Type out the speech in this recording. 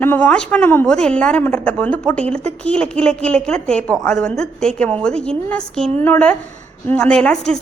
நம்ம வாஷ் பண்ணும்போது எல்லாரும் பண்ணுறதப்ப வந்து போட்டு இழுத்து கீழே கீழே கீழே கீழே தேய்ப்போம். அது வந்து தேய்க்கும் போது இன்னும் ஸ்கின்னோட அந்த எலாஸ்டிசிட்டி.